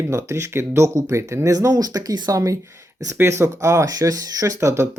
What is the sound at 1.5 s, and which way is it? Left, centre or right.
Speech, right.